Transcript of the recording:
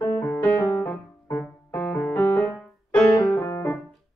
(no speech)